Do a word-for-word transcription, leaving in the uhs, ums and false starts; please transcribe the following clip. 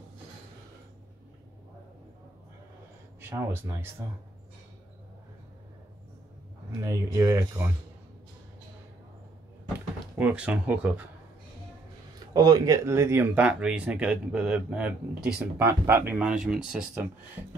Shower's nice though. And there you got your aircon. Works on hookup. Although you can get lithium batteries and get a, a, a decent bat battery management system.